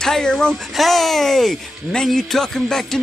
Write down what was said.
Tyrone. Hey, man, you talking back to